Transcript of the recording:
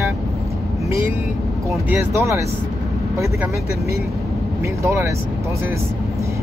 1000 con 10 dólares, prácticamente 1000 dólares. Entonces